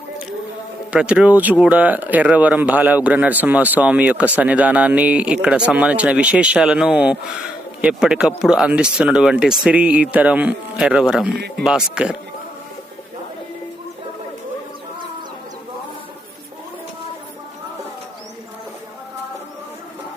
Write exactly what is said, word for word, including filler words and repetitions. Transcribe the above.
ప్రతిరోజు కూడా ఎర్రవరం బాల ఉగ్ర నరసింహస్వామి యొక్క సన్నిధానాన్ని, ఇక్కడ సంబంధించిన విశేషాలను ఎప్పటికప్పుడు అందిస్తున్నటువంటి సిరి ఈతరం ఎర్రవరం భాస్కర్.